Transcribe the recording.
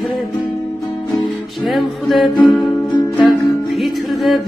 შემხვდები და გაფითრდები.